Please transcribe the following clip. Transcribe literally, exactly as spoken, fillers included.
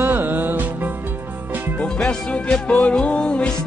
Confesso que por um instante.